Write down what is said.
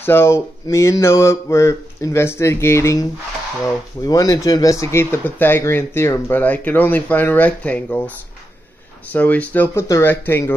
So, me and Noah were investigating, well, we wanted to investigate the Pythagorean theorem, but I could only find rectangles. So we still put the rectangles.